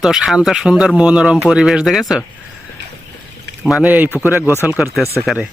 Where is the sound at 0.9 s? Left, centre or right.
Centre.